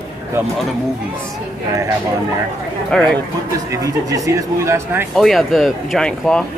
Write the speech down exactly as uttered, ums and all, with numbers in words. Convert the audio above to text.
The other movies that I have on there. All right. I will put this. If you did you see this movie last night? Oh yeah, the Giant Claw.